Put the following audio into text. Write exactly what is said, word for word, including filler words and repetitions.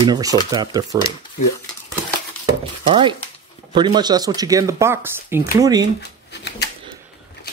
Universal adapter free. Yeah. All right. Pretty much that's what you get in the box, including